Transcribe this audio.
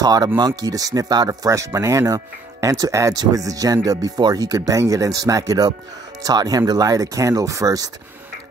Taught a monkey to sniff out a fresh banana and to add to his agenda before he could bang it and smack it up. Taught him to light a candle first.